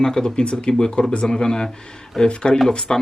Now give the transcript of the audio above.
Do 500 były korby zamawiane w Carillo w Stanach.